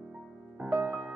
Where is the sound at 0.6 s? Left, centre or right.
Centre.